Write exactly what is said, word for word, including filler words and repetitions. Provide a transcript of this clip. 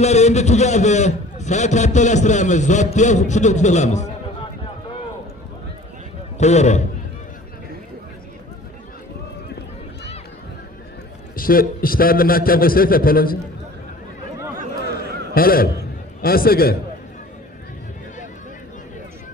Endi tugadi. Sal kattalashtiramiz, zotni ham shunday qilamiz. Qo'yaver. Ishi ishlarni mahkam qilsak-da, palonchi. Halol. Asaga.